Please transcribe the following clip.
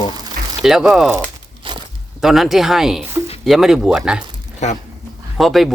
แล้วก็ตอนนั้นที่ให้ยังไม่ได้บวชนะ ครับ พอไป